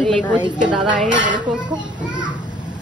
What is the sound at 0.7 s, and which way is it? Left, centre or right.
Speech, centre.